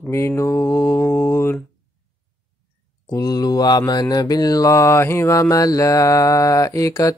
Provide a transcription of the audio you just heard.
يؤمنون. قل آمن بالله وملائكته.